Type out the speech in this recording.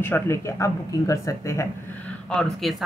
Shot लेके आप booking कर सकते हैं। और उसके साथ।